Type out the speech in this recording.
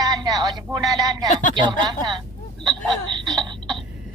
ด้านค่ะอชมพู่หน้าด้านค่ะ ยอมรับค่ะ